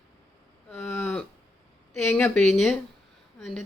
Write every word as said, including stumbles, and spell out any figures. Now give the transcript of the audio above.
തേങ്ങ പിഴിഞ്ഞ് അതിന്റെ.